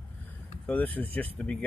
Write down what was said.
So this is just the beginning.